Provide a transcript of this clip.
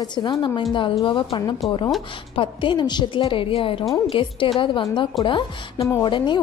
வச்சு தான் நம்ம இந்த அல்வாவை பண்ண போகிறோம். 10 நிமிஷத்தில் ரெடி ஆயிரும். கெஸ்ட் ஏதாவது வந்தால் கூட நம்ம உடனே.